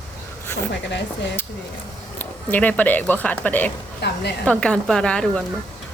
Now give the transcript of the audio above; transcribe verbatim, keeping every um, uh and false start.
ส่งไปก็ได้เซฟดี อยากได้ปลาแดกบ่ขาดปลาแดก ตามแหละ ต้องการปลาร้าด่วนบ่